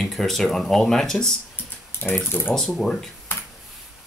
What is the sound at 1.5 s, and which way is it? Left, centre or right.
Typing, left.